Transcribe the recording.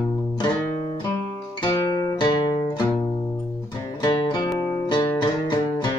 (no speech)